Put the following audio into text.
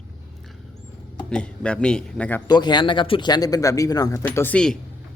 นี่แบบนี้นะครับ ตัวแขนนะครับ ชุดแขนจะเป็นแบบนี้พี่น้องครับ เป็นตัว C